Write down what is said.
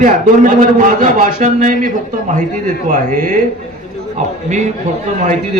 द्या, 2 मिनिटं मध्ये बोलू नका. माझं भाषण नाही, मी फक्त माहिती देतो आहे. मी फक्त माहिती.